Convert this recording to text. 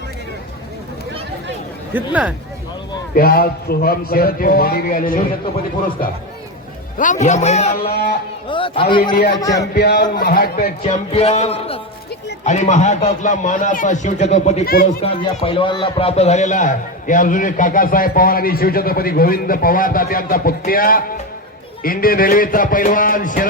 कितना? त्या सोहम शरद पवार शिवछत्रपती पुरस्कार या महिलांना all India champion, Maharashtra champion आणि महाराष्ट्रातला मानाचा शिवछत्रपती पुरस्कार या पैलवानला प्राप्त झालेला आहे. ते अर्जुन काकासाहेब पवार आणि शिवछत्रपती गोविंद पवार तात्यांचा पुतण्या, इंडियन रेल्वेचा पैलवान शरद.